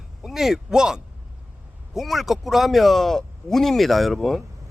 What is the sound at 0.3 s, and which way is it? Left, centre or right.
Speech, centre.